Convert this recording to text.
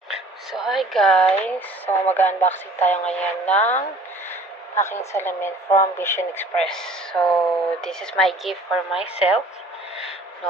So, hi guys! So, mag-unboxing tayo ngayon ng aking salamin from Vision Express. So, this is my gift for myself. No,